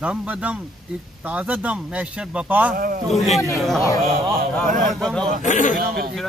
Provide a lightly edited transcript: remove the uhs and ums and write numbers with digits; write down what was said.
दम बदम एक ताज़ा दम महशर बपा तूने किया। दम बदम।